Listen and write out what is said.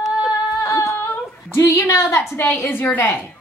Do you know that today is your day?